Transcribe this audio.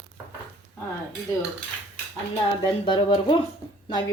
ಇದು ಅನ್ನ ಬೆಂದು ಬರೋವರೆಗೂ ನಾವು.